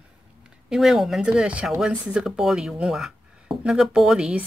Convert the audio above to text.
因为我们这个小温室这个玻璃屋啊，那个玻璃。